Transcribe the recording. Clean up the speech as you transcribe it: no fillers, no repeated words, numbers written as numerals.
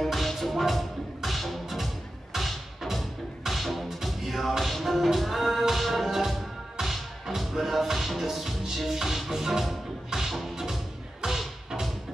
To work. You're in the limelight, but I'll flip the switch if you prefer.